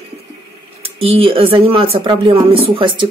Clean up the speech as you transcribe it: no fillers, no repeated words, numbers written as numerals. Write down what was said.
И заниматься проблемами сухости.